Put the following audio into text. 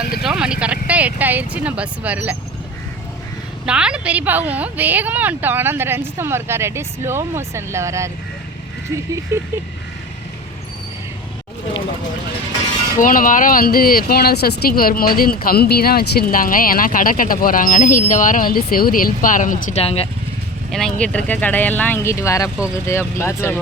வந்துட்டோம். மணி கரெக்டாக 8 ஆயிடுச்சு. இன்னும் பஸ் வரல. நானும் பெரியப்பாவும் வேகமாக வந்துட்டோம். ஆனால் அந்த ரஞ்சித்தம்மா இருக்காரு, அப்படியே ஸ்லோ மோஷனில் வராரு. போன வாரம் வந்து போன சஷ்டிக்கு வரும்போது இந்த கம்பி தான் வச்சுருந்தாங்க. ஏன்னா கடை கட்ட போகிறாங்கன்னு. இந்த வாரம் வந்து செவுரு எழுப்ப ஆரம்பிச்சிட்டாங்க. ஏன்னா இங்கிட்டு இருக்க கடையெல்லாம் இங்கிட்டு வரப்போகுது அப்படின்னு சொல்லிட்டு.